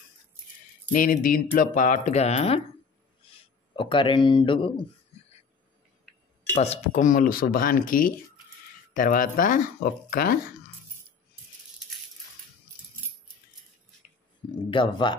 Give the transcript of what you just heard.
నేను దీంట్లో పాటుగా ఒక 2 పసుపు కొమ్ములు శుభానికి, తర్వాత ఒక్క గవ్వ.